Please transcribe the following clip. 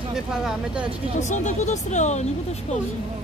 Me para, me të Po sonte ku do strehoni, ku do shkoni?